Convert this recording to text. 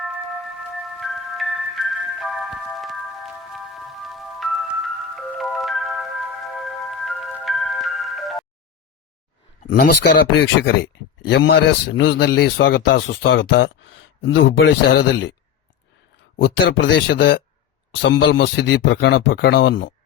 ನಮಸ್ಕಾರ ಪ್ರಿಯ ವೀಕ್ಷಕರೇ, MRS ನ್ಯೂಸ್ನಲ್ಲಿ ಸ್ವಾಗತ ಸುಸ್ವಾಗತ. ಇಂದು ಹುಬ್ಬಳ್ಳಿ ಶಹರದಲ್ಲಿ ಉತ್ತರ ಪ್ರದೇಶದ ಸಂಬಲ್ ಮಸೀದಿ ಪ್ರಕರಣವನ್ನು.